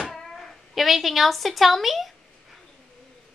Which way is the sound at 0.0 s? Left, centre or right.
Centre.